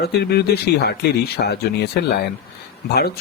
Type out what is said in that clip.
ভারতের বিরুদ্ধে সেই হার্টলিরই সাহায্য নিয়েছেন লায়ন। ভারত।